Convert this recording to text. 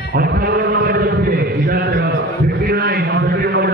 58 number jersey 59, 59 number.